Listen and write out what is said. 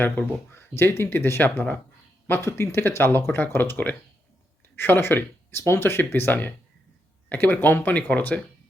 করব যেই তিনটি দেশে আপনারা মাত্র 3 থেকে 4 লক্ষ টাকা খরচ করে সরাসরি স্পন্সরশিপ ভিসা নিয়ে একেবারে কোম্পানি খরচে।